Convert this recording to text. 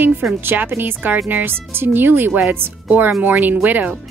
From Japanese gardeners to newlyweds or a mourning widow,